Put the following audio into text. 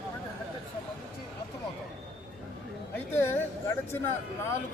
హత్యకు సంబంధించి అర్థమవుతుంది. అయితే గడిచిన 4